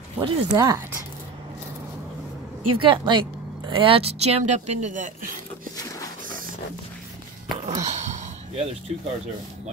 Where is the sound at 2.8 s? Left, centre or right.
Right.